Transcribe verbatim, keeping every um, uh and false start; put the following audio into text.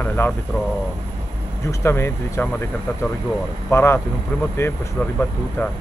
E l'arbitro giustamente, diciamo, ha decretato il rigore, parato in un primo tempo e sulla ribattuta.